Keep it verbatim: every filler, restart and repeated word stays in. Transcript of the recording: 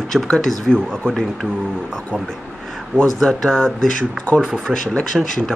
Chebukati's view, according to Akombe, was that uh, they should call for fresh elections.